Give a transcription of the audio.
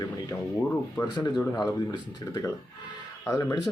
பண்ணிக்கிட்டேன். ஒரு பர்சன்டேஜோட நான் அலோபதி மெடிசன்ஸ் எடுத்துக்கல. அதில் மெடிசன்.